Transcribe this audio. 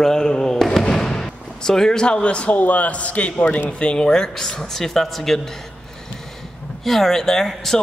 Incredible. So here's how this whole skateboarding thing works. Let's see if that's a good, yeah, right there. So